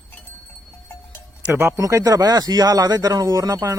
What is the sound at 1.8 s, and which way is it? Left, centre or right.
Speech, right.